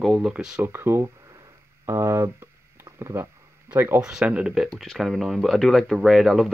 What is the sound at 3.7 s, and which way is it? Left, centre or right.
Speech, right.